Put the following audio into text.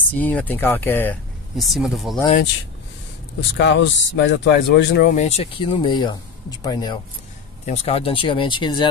Cima, tem carro que é em cima do volante. Os carros mais atuais hoje normalmente aqui no meio, ó, de painel. Tem uns carros de antigamente que eles eram